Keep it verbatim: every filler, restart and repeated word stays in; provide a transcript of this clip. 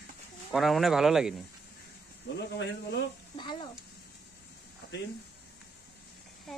কণার মনে ভালো লাগেনি? বলো কেমন হয়েছে বলো। ভালো। আফরিন।